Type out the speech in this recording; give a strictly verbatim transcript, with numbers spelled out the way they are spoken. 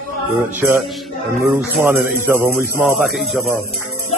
We're at church and we're all smiling at each other and we smile back at each other.